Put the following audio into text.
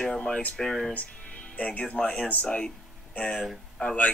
Share my experience and give my insight. And I like.